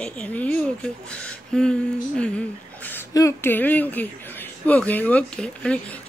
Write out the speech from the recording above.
이렇게 이렇게 이렇게 이렇게 이렇게 아니.